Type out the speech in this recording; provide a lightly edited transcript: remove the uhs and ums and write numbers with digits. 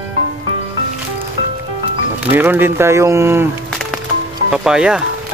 At meron din tayong papaya.